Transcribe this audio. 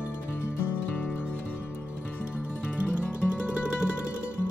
(no speech)